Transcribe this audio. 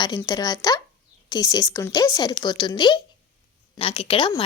ఆరిన తర్వాత తీసేసుకుంటే సరిపోతుంది. నాకు ఇక్కడ.